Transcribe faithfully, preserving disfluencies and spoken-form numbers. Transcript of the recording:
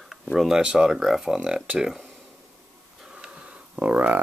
Real nice autograph on that too. All right.